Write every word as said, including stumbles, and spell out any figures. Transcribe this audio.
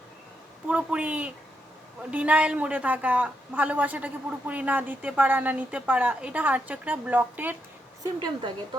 পুরোপুরি ডিনায়াল মোডে থাকা, ভালোবাসাটাকে পুরোপুরি না দিতে পারা, না নিতে পারা, এটা হার্ট চাকরা ব্লকের সিমটম থাকে। তো।